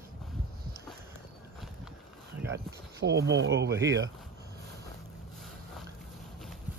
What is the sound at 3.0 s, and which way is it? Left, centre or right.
Speech, right.